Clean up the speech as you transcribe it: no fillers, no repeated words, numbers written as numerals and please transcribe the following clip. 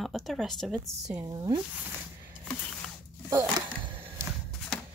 Out with the rest of it soon. Ugh.